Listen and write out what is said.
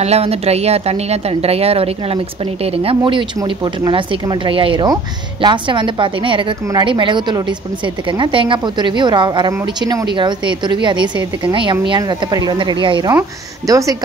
நல்லா வந்து ட்ரையாக தண்ணிலாம் ட்ரை ஆகிற வரைக்கும் நல்லா மிக்ஸ் பண்ணிகிட்டே இருங்க. மூடி வச்சு மூடி போட்டுருங்க, நல்லா சீக்கிரமாக ட்ரை ஆயிரும். லாஸ்ட்டாக வந்து பார்த்தீங்கன்னா இறக்கிறதுக்கு முன்னாடி மிளகுத்தூள் ஒரு டீஸ்பூன் சேர்த்துக்கோங்க. தேங்காய் பூ துருவி ஒரு அரை மூடி சின்ன மூடி அளவு துருவி அதையும் சேர்த்துக்கோங்க. எம்மியான ரத்த பொரியல் வந்து ரெடி ஆயிரும். தோசை.